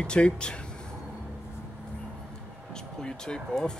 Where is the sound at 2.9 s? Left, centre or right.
Centre.